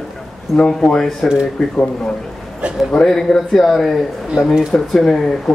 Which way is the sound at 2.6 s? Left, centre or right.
Right.